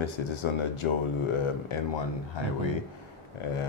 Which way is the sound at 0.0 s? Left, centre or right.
Left.